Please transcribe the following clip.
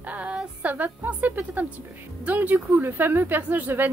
Ah, ça va coincer peut-être un petit peu. Donc du coup, le fameux personnage de Van